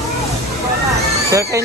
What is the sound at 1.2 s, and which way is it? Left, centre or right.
Speech, centre.